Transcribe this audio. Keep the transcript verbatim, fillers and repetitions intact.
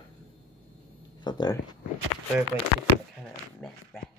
Filter. Sorry if my teeth are kind of meh.